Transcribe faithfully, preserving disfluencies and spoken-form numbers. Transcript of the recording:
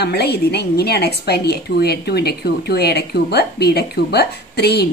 നമ്മൾ ഇതിനെ ഇങ്ങനെയാണ് എക്സ്പാൻഡ് ചെയ്യുക. ടു എ ടുവിന്റെ ക്യൂബ്, ടു എയുടെ ക്യൂബ്, ബിയുടെ ക്യൂബ്, ത്രീ.